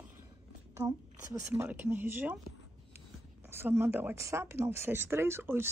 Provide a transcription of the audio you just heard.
Então, se você mora aqui na região, é só mandar o WhatsApp 973 8.